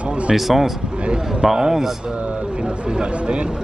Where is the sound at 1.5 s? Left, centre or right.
Centre.